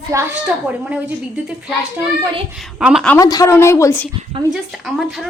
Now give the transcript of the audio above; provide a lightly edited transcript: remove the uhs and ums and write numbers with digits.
ফ্ল্যাশটা পড়ে, মানে ওই যে বিদ্যুতের ফ্ল্যাশটা পড়ে, আমার ধারণাই বলছি, আমি জাস্ট আমার ধারণা।